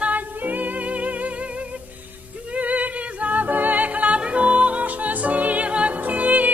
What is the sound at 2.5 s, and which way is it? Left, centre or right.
Music, right.